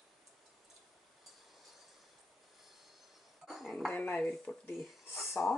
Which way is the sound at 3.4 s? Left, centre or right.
Centre.